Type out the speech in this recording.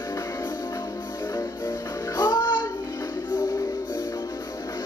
Calling you.